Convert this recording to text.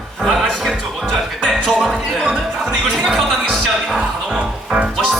아, 아시겠죠? 뭔지 아시겠죠? 네. 저 1번은 아, 근데 이걸 생각해왔다는 게 진짜 야, 너무 멋있.